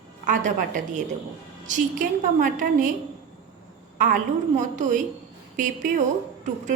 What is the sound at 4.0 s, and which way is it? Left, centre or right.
A woman's voice, right.